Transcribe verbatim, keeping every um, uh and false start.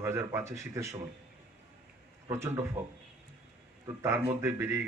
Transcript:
হাজার পাঁচের শীতের সময় প্রচণ্ড ফগ, তো তার মধ্যে বেরিয়ে।